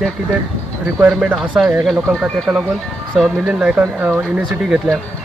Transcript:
कितें रिक्वायरमेंट आसा ह्या लोकांक, तेका लागून मिलिंद नायकान इनिशिएटीव घेतल्या.